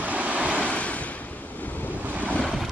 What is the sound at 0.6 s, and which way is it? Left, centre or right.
Waves, left.